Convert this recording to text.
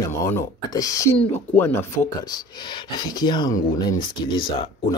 Maono, atashindwa kuwa na focus. Rafiki yangu unayenisikiliza, una